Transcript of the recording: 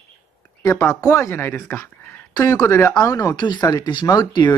やっぱ怖いじゃないですか。ということで、会うのを拒否されてしまうっていう。